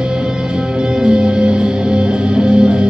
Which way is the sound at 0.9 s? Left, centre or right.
Centre.